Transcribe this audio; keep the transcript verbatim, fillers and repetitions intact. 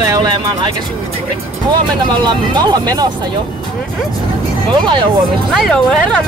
Tulee olemaan aika suuri. Huomenna me ollaan, me ollaan menossa jo. Mm-hmm. Me ollaan jo huomenna. Mä joudun herään.